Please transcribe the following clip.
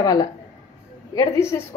వాళ్ళ ఇక్కడ తీసేసుకో.